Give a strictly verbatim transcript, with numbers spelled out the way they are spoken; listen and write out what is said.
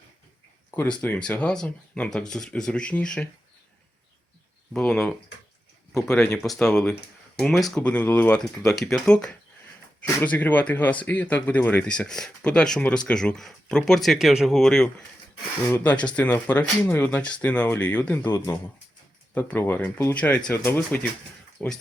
Користуємося газом, нам так зручніше. Балона попередньо поставили у миску, будемо доливати туди кип'яток, щоб розігрівати газ, і так буде варитися. В подальшому розкажу. Пропорція, як я вже говорив, одна частина парафіну і одна частина олії, один до одного. Так проварюємо. Получається на виході ось.